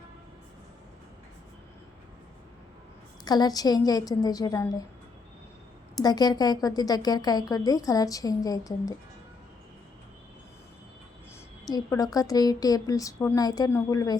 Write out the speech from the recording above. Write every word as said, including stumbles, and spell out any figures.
Colour change అవుతుంది చూడండి. దగ్గరికి అయ్యే కొద్దీ దగ్గరికి అయ్యే కొద్దీ కలర్ చేంజ్ అవుతుంది. ఇప్పుడు ఒక three table spoon అయితే నువ్వులు.